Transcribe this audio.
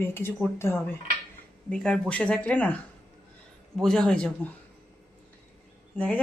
কিছু করতে হবে, বেকার বসে থাকলে না বোঝা হয়ে যাব। দেখা যাক।